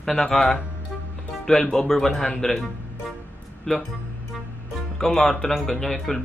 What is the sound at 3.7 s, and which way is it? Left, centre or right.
Speech, centre.